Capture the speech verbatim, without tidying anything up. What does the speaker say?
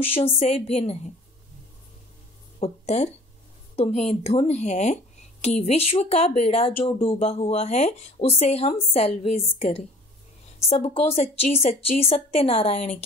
मनुष्यों से भिन्न है। उत्तर, तुम्हें धुन है कि विश्व का बेड़ा जो डूबा हुआ है उसे हम सैल्वेज करें। सबको सच्ची सच्ची सत्यनारायण की।